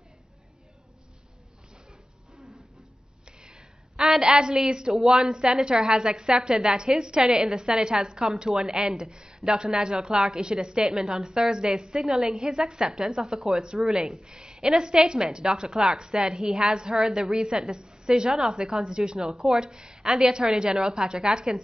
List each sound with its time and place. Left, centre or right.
4.2 s a woman's voice: centre
4.9 s a woman's voice: centre
12.0 s a woman's voice: centre; by 21.5 s right